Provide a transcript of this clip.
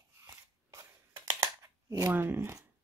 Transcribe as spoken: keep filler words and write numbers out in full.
One.